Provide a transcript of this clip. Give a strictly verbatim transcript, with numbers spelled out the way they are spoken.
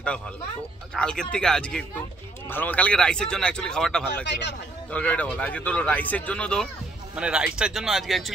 ভালো। তো কালকের থেকে আজকে একটু ভালো। কালকে রাইসের জন্য অ্যাকচুয়ালি খাবারটা ভালো লাগছিল না, তরকারিটা ভালো। আজকে তো রাইসের জন্য তো মানে রাইসটার জন্য আজকে অ্যাকচুয়ালি।